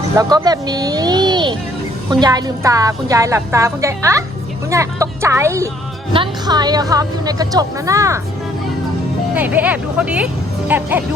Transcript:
แล้วก็แบบนี้ คุณยายลืมตา คุณยายหลับตา คุณยายอะคุณยายตกใจ นั่นใครอะครับ อยู่ในกระจกนั่นน่ะ ไหนไปแอบดูเขาดิ แอบแอบดู